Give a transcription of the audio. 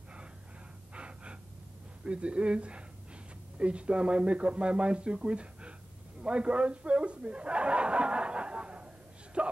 Pity is, each time I make up my mind to quit, my courage fails me. Stop.